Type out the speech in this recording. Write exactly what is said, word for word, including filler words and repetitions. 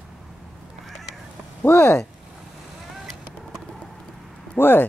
What? What?